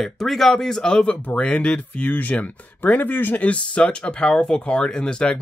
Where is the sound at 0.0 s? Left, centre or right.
Centre; by 3.4 s left.